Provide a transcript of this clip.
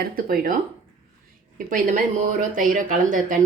கருத்து போயிடும். இப்போ இந்த மாதிரி மோரோ தயிரோ கலந்த தண்ணி.